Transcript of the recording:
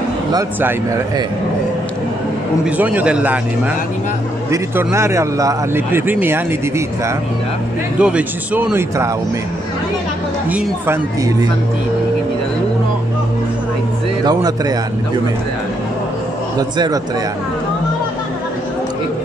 L'Alzheimer è un bisogno dell'anima di ritornare ai primi anni di vita dove ci sono i traumi infantili. Quindi dall'1 ai 0. Da 1 a 3 anni più o meno. Da 0 a 3 anni.